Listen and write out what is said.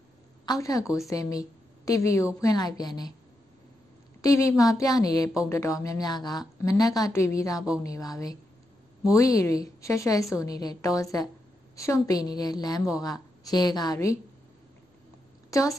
အောက်ထပ်ကိုဆင်းပြီး TV ကိုဖွင့်လိုက်ပြန်တယ်။ TV မှာပြနေတဲ့ပုံတော်တော်များများကမနက်ကတွေ့ပြီးသားပုံတွေပါပဲ။မိုးရေတွေရွှဲရွှဲစိုနေတဲ့တောစပ်ရွှံ့ပေနေတဲ့လမ်းပေါ်ကရဲကားတွေကြော။